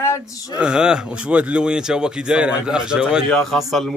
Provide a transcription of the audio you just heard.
وشوفوا هذا اللوين تا هو كي داير عند الأخ جواد. تحية خاصة.